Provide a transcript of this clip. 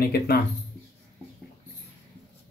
कितना?